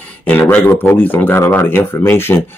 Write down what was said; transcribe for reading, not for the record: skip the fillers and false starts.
And the regular police don't got a lot of information.